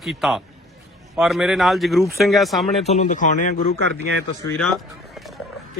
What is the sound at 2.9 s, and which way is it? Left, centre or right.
Speech, left.